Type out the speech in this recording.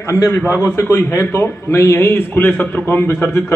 अन्य विभागों से कोई है तो नहीं, यही इस खुले सत्र को हम विसर्जित कर।